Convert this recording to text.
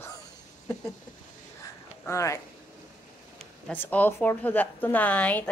Alright. That's all for tonight.